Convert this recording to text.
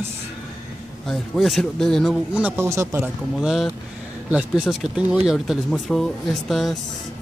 A ver, voy a hacer de nuevo una pausa para acomodar las piezas que tengo y ahorita les muestro estas.